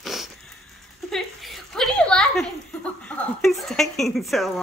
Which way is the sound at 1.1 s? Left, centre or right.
Centre.